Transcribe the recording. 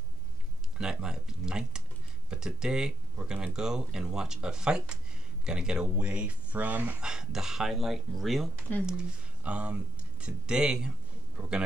Night by night. But today we're gonna go and watch a fight. Gonna get away from the highlight reel. Today we're gonna